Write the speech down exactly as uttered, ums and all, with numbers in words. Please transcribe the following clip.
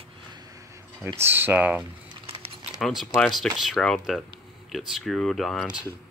It's, um, it's a plastic shroud that gets screwed onto.